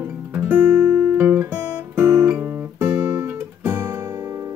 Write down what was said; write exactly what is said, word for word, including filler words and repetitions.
(no speech)